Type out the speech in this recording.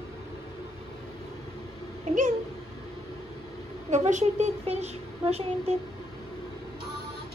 Again. Go brush your teeth. Finish brushing your teeth.